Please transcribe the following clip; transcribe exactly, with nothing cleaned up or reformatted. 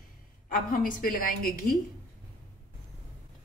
अब हम इस पे लगाएंगे घी।